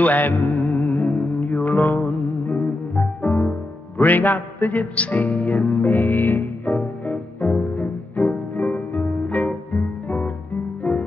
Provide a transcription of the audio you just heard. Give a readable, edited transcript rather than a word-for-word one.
And you alone bring out the gypsy in me.